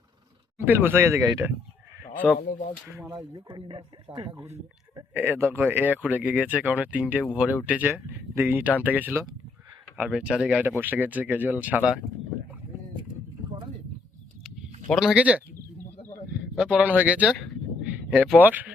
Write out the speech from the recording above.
Simple বসে গেছে গাড়িটা সব। এ দেখো, এ এখন রেগে গেছে, কারণ তিনটে ভরে উঠেছে, দিয়ে টানতে গেছিলো, আর বেচারি গাড়িটা বসে গেছে কেজুয়াল ছাড়া। পড়ানো হয়ে গেছে, পড়ানো হয়ে গেছে। এরপর।